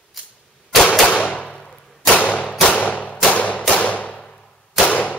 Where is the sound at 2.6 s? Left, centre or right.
Left.